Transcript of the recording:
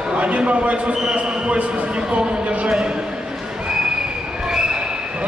Один балл бойцу с красным поясом за неполное удержание.